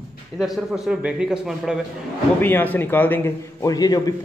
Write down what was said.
इधर सिर्फ और सिर्फ बेकरी का सामान पड़ा हुआ है, वो भी यहाँ से निकाल देंगे। और ये जो भी।